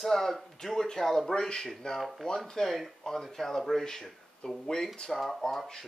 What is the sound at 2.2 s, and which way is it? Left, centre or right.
Speech, centre.